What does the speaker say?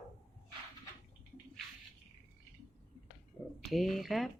โอเคครับ